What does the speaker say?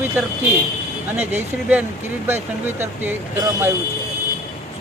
તરફથી અને જયશ્રીબેન કિરીટભાઈ સંઘવી તરફથી કરવામાં આવ્યું છે.